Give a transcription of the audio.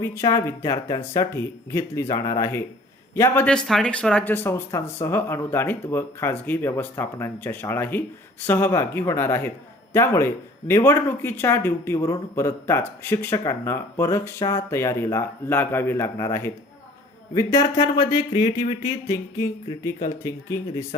च्या विद्यार्थ्यांसाठी घेतली जाणार आहे. यामध्ये स्थानिक स्वराज्य संस्थांसह अनुदानित व खाजगी व्यवस्थापनांच्या शाळाही सहभागी होणार आहेत. त्यामुळे निवडणुकीच्या ड्युटीवरून परतताच शिक्षकांना परीक्षा तयारीला लागावे लागणार आहेत. विद्यार्थ्यांमध्ये creativity thinking, critical thinking, research.